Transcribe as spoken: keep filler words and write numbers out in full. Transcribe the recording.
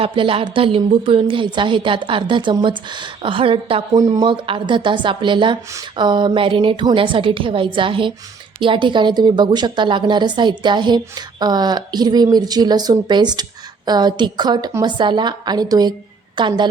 आपल्याला अर्धा लिंबू पिळून घ्यायचा आहे, त्यात अर्धा चम्मच हळद टाकून मग अर्धा तास आपल्याला मॅरिनेट होण्यासाठी ठेवायचं आहे. या ठिकाणी तुम्ही बघू शकता लागणारं साहित्य आहे हिरवी मिरची, लसूण पेस्ट, तिखट, मसाला आणि तो एक कांदा.